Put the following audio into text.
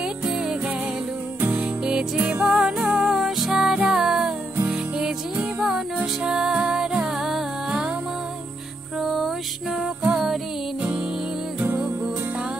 কেটে গেল এ জীবন সারা, এ জীবন সারা। আমায় প্রশ্ন করে নীল ধ্রুব।